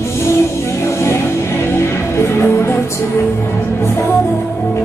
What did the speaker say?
With no love to follow.